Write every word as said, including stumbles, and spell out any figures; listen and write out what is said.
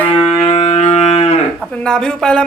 আপনার নাভিও পাইলাম।